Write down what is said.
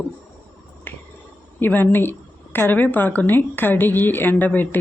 ఇవన్నీ కరివేపాకుని కడిగి ఎండబెట్టి.